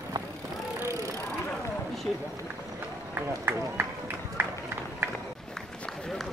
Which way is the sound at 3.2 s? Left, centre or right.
Right.